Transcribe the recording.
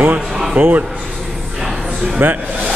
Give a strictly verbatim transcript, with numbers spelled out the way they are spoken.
One, forward, back.